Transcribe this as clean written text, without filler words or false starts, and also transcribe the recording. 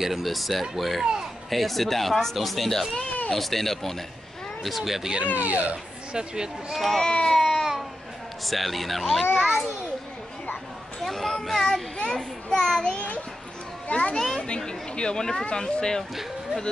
Get him the set where, hey, sit down. Don't stand up. Don't stand up on that. Looks like we have to get him the sets we have to socks. Sally, and I don't like that. Oh, man. This, Daddy. This is stinking cute. I wonder if it's on sale.